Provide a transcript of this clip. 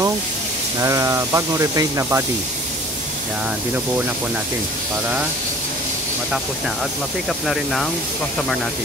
Bagong repaint na body. Yan, binubuo na po natin para matapos na at ma-pick up na rin ng customer natin.